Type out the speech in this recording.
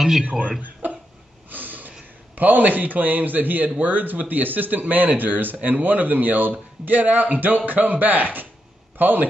Bungee cord. Palnicki claims that he had words with the assistant managers, and one of them yelled, "Get out and don't come back!" Palnicki